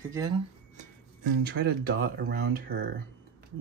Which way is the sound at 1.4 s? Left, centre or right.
Right.